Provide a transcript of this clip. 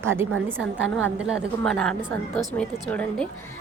10 మంది సంతానం. అందులో అదిగో మా నాన్న సంతోషం అయితే చూడండి.